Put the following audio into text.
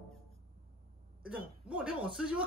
じゃあもうでも数字分